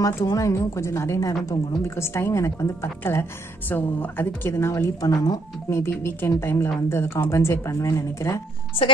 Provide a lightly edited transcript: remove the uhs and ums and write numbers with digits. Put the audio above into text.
தூங்கினா இன்னும் கொஞ்சம் நிறைய நேரம் தூங்கணும். Because time எனக்கு வந்து பத்தலை. ஸோ அதுக்கு எதனா வழி பண்ணணும். மேபி வீக்கெண்ட் டைமில் வந்து அதை காம்பன்சேட் பண்ணுவேன்னு நினைக்கிறேன். ஸோ.